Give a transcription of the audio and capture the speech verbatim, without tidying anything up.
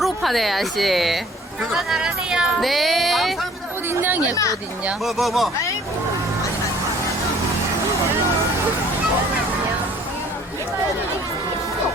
파네, 아씨. 잘하세요. 네. 꽃 인형이야, 꽃 인형. 뭐, 뭐, 뭐.